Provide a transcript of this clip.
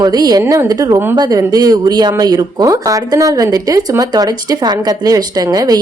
போது எண்ணெய் வந்துட்டு ரொம்ப அது வந்து உரியாம இருக்கும். அடுத்த நாள் வந்துட்டு சும்மா தொடச்சிட்டு ஃபேன் காத்துலேயே வச்சுட்டாங்க.